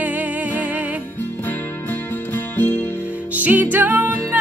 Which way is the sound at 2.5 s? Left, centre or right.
Centre.